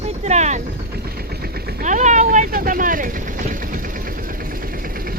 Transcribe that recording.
મિત્રાન, હાલો, આવું હોય તો તમારે.